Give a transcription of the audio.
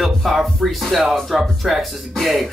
Hip hop freestyle, dropping tracks is a game.